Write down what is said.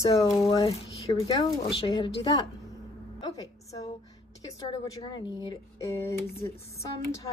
So here we go. I'll show you how to do that. Okay, so to get started, what you're gonna need is some type